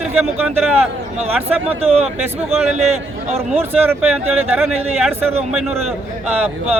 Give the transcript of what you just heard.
ಪತ್ರಿಕೆ ಮುಖಾಂತರ ವಾಟ್ಸಪ್ ಮತ್ತು ಫೇಸ್ಬುಕ್ಗಳಲ್ಲಿ ಅವರು 3000 ರೂಪಾಯಿ ಅಂತೇಳಿ ದರ ನಿಗದಿ 2900.